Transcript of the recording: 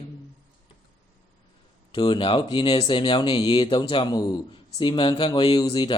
ထို့နောက် ပြည်နယ်ဆည်မြောင်းနှင့် ရေအသုံးချမှု စီမံခန့်ခွဲရေးဦးစီးဌာ